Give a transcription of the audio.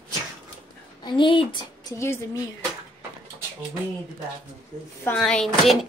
I need to use the mirror. Well, we need the bathroom, please. Fine, Jenny.